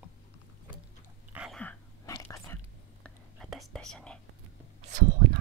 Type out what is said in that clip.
あら、マリコさん、私と一緒ね。そう。